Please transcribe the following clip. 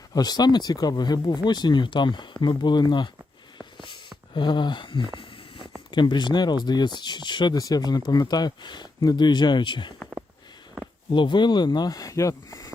А ж саме цікаве, я був осінню, там ми були на Кембридж Нерроу, здається, чи ще десь, я вже не пам'ятаю, не доїжджаючи. Ловили на. Я